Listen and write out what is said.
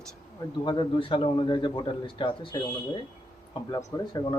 ওই 2002 সালে অনুযায়ী যে ভোটার লিস্টে আছে সেই অনুযায়ী form fill up করে সেগুলো।